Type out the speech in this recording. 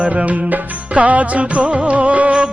కాచుకో.